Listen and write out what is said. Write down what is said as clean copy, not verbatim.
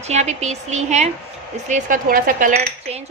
इलायचियाँ भी पीस ली हैं, इसलिए इसका थोड़ा सा कलर चेंज।